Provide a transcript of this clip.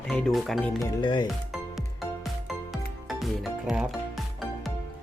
ให้ดูกันเห็นๆเลย นี่นะครับ